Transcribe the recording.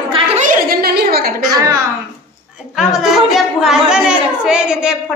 କାଟବେ, ଯେନ୍ଟା ନି ହେବା କାଟବେ। ହଁ। କାଁ ବୋଲେ ଯେ ଭୁଆସନ୍ ସେ ଯେତେ।